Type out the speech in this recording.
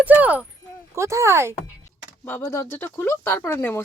কোথায়? বাবা দরজাটা খুলুক, তারপরে নেবো।